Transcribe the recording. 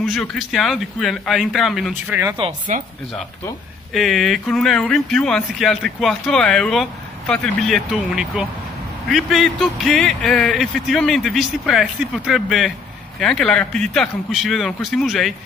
Museo Cristiano, di cui a entrambi non ci frega una tozza. Esatto. E con un euro in più, anziché altri 4 euro, fate il biglietto unico. Ripeto che effettivamente, visti i prezzi, potrebbe, e anche la rapidità con cui si vedono questi musei,